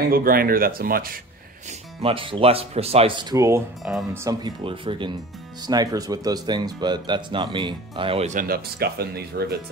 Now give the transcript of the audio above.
Angle grinder, that's a much, much less precise tool. Some people are freaking snipers with those things, but that's not me. I always end up scuffing these rivets.